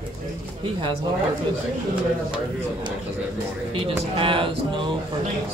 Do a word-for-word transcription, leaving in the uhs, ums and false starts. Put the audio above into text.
He has no purpose. He just has no purpose.